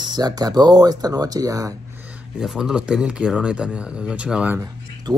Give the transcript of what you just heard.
Se acabó esta noche ya. Y de fondo los tenis, el Quirón y Tania, Dolce Gabbana.